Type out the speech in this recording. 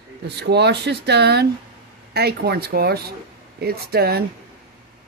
The squash is done. Acorn squash. It's done.